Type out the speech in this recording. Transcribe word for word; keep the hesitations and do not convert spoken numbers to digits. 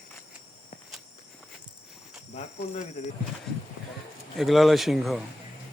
এগুলো হলো সিংহ।